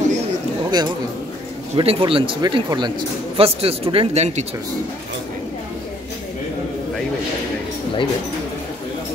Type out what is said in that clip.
हो गया, हो गया। Waiting for lunch, waiting for lunch. First student, then teachers. Live है। Live है।